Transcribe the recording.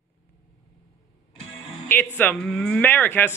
It's America's